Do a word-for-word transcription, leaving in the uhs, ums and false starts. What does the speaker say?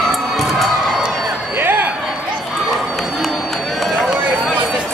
Yeah!